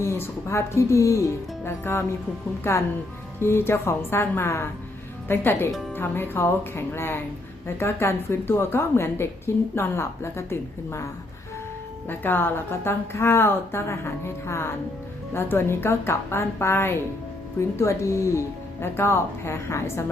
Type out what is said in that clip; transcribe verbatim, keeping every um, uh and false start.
มีสุขภาพที่ดี แล้วก็มีภูมิคุ้มกันที่เจ้าของสร้างมา ตั้งแต่เด็กทำให้เขาแข็งแรง แล้วก็การฟื้นตัวก็เหมือนเด็กที่นอนหลับแล้วก็ตื่นขึ้นมา แล้วก็เราก็ตั้งข้าวตั้งอาหารให้ทาน แล้วตัวนี้ก็กลับบ้านไป ฟื้นตัวดี แล้วก็แผลหายสำหรับ